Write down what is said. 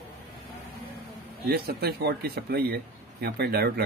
ये 27 वाट की सप्लाई है, यहाँ पर डायोड।